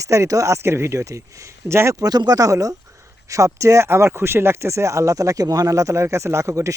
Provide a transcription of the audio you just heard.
বিস্তারিত আজকের ভিডিওতে। যাই হোক, প্রথম কথা হলো সবচেয়ে আমার খুশি লাগতেছে আল্লাহ তাআলাকে, মহান আল্লাহ তাআলার কাছে লাখো কোটি।